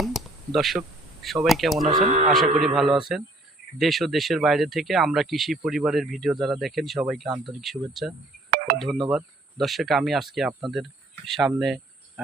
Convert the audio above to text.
দর্শক সবাই কেমন আছেন? আশা করি ভালো আছেন। দেশ ও দেশের বাইরে থেকে আমরা কৃষি পরিবারের ভিডিও যারা দেখেন সবাইকে আন্তরিক শুভেচ্ছা ও ধন্যবাদ। দর্শক, আমি আজকে আপনাদের সামনে